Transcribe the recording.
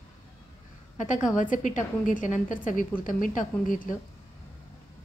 आता गव्हाचं पीठ टाकून घेतल्यानंतर चवीपुरतं मीठ टाकून घेतलं.